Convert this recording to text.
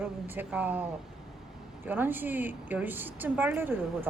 여러분, 제가 11시, 10시쯤 빨래를 널고.